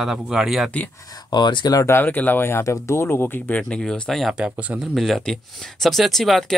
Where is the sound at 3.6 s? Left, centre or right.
Centre.